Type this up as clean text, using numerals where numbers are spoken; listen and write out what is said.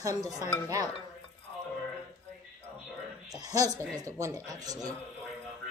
Come to find out, the husband is the one that actually.